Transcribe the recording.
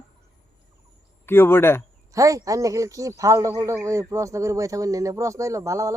কি হবো এটা? হেই, আন্য খেলে কি ফালতু ফালতু প্রশ্ন করে বই থাকুন না, প্রশ্ন হইলো ভালো ভালো।